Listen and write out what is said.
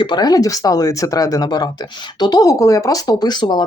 Переглядів стали ці треди набирати. До того, коли я просто описувала.